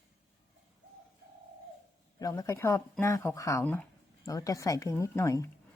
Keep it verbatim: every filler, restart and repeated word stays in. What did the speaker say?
เราไม่ค่อยชอบหน้าขาวๆเนาะเราจะใส่เพียงนิดหน่อย